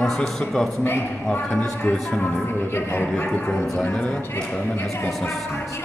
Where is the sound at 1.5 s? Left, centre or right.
Centre.